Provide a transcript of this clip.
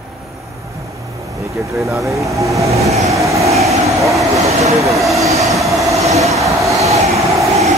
एक ये ट्रेन आ गई और ये तो चले गई।